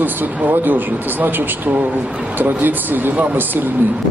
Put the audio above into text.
Молодежи. Это значит, что традиции «Динамо» сильны.